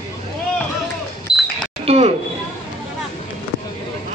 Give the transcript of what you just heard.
2.